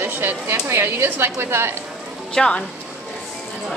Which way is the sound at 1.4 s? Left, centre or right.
Right.